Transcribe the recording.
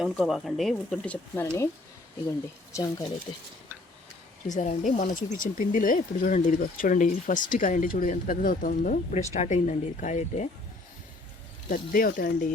ఏమనుకోబాకండి, ఊరుకుంటే చెప్తున్నానని. ఇగోండి జామకాయలు అయితే చూసారా అండి, మొన్న చూపించిన పిండిలో ఇప్పుడు చూడండి, ఇదిగో చూడండి, ఇది ఫస్ట్ కాయ అండి. చూడు ఎంత పెద్దది అవుతుందో, ఇప్పుడే స్టార్ట్ అయిందండి ఇది కాయ అయితే పెద్ద అవుతాయండి.